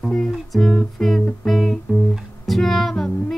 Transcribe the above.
Feel to feel the pain, trouble me.